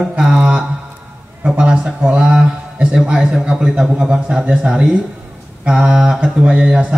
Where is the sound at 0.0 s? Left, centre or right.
Centre.